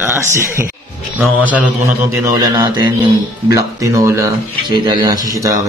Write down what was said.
Asi. Mga kasalot ko na itong tinola natin, yung black tinola, sa Italian shiitake.